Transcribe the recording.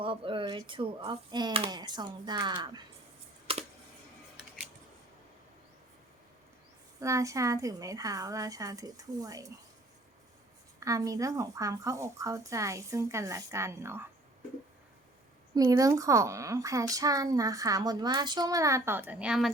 Of Earth Two of Air สองดาบ ราชาถือไม้เท้า ราชาถือถ้วย มีเรื่องของความเข้าอกเข้าใจซึ่งกันและกันเนาะ มีเรื่องของ passion นะคะหมดว่าช่วงเวลาต่อจากเนี้ยมัน